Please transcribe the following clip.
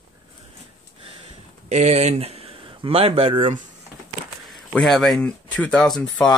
In my bedroom, we have a 2005.